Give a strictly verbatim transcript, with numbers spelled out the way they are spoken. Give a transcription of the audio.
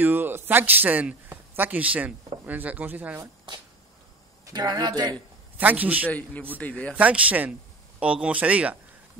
Sachsen. Sachsen. ¿Cómo se dice en alemán? Granate. Sachsen. Ni puta idea. Sachsen. O como se diga.